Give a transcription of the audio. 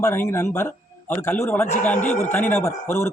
நண்பர். அவர் கல்லூரி வளர்ச்சிக்காண்டி ஒரு தனிநபர் ஒரு.